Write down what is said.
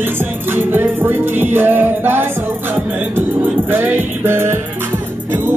And keep it freaky at night. So come and do it, baby. Do.